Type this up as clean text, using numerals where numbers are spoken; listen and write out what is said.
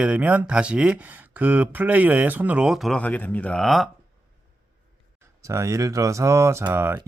되면 다시 그 플레이어의 손으로 돌아가게 됩니다. 자, 예를 들어서 자,